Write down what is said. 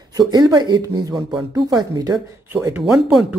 So L by 8 means 1.25 meter. So at 1.2.